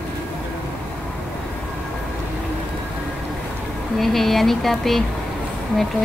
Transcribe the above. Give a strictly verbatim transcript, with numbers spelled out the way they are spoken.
ये है यानिकापे मेट्रो।